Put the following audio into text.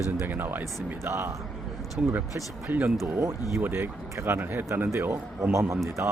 전장에 나와 있습니다. 1988년도 2월에 개관을 했다는데요. 어마어마합니다.